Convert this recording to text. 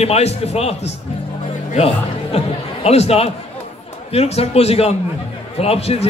Die meistgefragtesten. Ja, alles da. Die Rucksackmusikanten verabschieden sich.